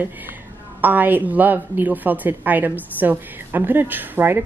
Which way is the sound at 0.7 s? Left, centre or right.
Right.